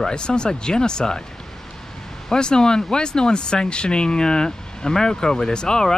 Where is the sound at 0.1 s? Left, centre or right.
Left.